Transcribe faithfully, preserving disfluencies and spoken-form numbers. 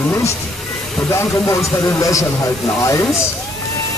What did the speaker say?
Nicht. Bedanken wir uns bei den Löscheinheiten eins.